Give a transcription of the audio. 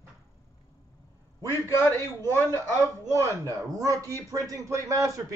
We've got a 1 of 1 rookie printing plate masterpiece.